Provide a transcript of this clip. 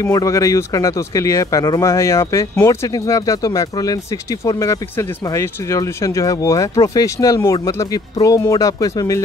Mode वगैरह use करना तो उसके लिए है। पैनोरमा है यहाँ पे। मोड सेटिंग्स में आप जाते हो macro lens 64 megapixel जिसमें हाईएस्ट रिजोल्यूशन जो है वो है। प्रोफेशनल मोड मतलब कि प्रो मोड आपको इसमें मिल